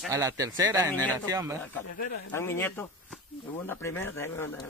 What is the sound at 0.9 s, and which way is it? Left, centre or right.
Speech, centre.